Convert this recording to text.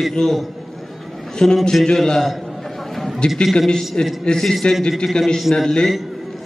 གཙོ་བསོད་ནམས་ཆོས་འབྱོར་ལགས། Assistant Deputy Commissioner Leh།